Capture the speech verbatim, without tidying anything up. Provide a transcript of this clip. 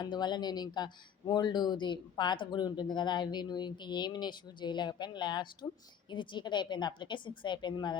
అందువల్ల నేను ఇంకా ఓల్డ్ది పాత గుడి ఉంటుంది కదా, అవి నువ్వు ఇంకా ఏమి నేను షూట్ చేయలేకపోయాను. లాస్ట్ ఇది చీకటి అయిపోయింది, అప్పటికే సిక్స్ అయిపోయింది మా.